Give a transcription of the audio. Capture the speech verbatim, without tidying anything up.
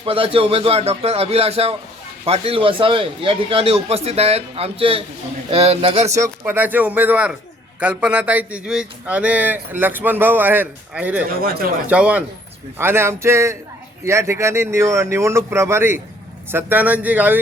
पदाचे उमेदवार डॉक्टर अभिलाषा पाटील वसावे या ठिकाणी उपस्थित आहेत. आमचे अ, नगरसेवक पदाचे उमेदवार कल्पनाताई तिजवीज आणि लक्ष्मणभाऊ आहेर आहिरे चव्हाण आणि आमचे या ठिकाणी निव निवडणूक प्रभारी सत्यानंदजी गावी.